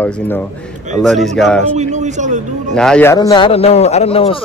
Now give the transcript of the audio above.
You know, I love these guys. We knew each other, dude. Nah, yeah, I don't know.